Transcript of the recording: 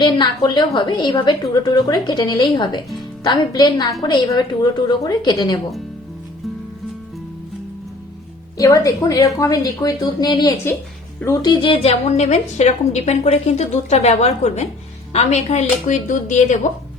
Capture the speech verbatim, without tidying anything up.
Blend না করলেও হবে, এইভাবে টুকরো টুকরো করে কেটে নিলেই হবে। তো আমি ব্লেন্ড না করে এইভাবে টুকরো টুকরো করে কেটে নেব। এবার দেখুন, এরকম আমি লিকুইড দুধ নিয়ে নিয়েছি। রুটি যে যেমন নেবেন সেরকম ডিপেন্ড করে কিন্তু দুধটা ব্যবহার করবেন। আমি এখানে লিকুইড দুধ দিয়ে দেব।